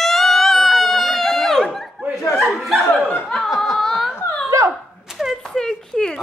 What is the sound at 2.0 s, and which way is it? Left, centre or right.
Chuckle, right.